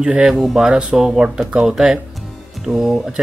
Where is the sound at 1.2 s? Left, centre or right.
Centre.